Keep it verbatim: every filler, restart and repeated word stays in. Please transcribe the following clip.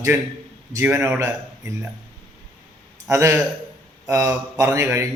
അർജുൻ ജീവനോട് ഇല്ല. അത് പറഞ്ഞു കഴിഞ്ഞു.